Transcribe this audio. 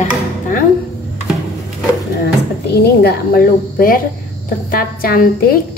Matang. Nah, seperti ini, nggak meluber, tetap cantik.